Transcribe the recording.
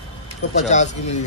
तो 50 की मिल।